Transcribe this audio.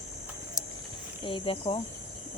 এই দেখো।